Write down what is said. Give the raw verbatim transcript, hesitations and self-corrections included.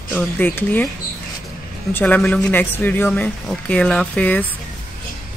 तो देख लिए। इंशाल्लाह मिलूँगी नेक्स्ट वीडियो में। ओके, अल्लाह हाफिज़।